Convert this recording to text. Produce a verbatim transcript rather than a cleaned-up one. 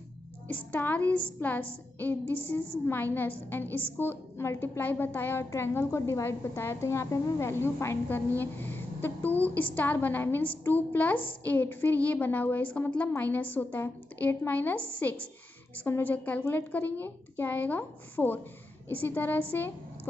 Star is plus, this is minus and इसको multiply बताया और ट्रायंगल को डिवाइड बताया, तो यहाँ पे हमें वैल्यू फाइंड करनी है। तो टू स्टार बना है means two plus eight, फिर ये बना हुआ है, इसका मतलब माइनस होता है, तो eight minus six, इसको हम लोग जब कैलकुलेट करेंगे तो क्या आएगा, फोर। इसी तरह से।